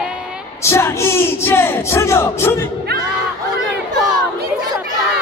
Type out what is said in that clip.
자, 이제 출격 준비! 나 오늘 폼 미쳤다.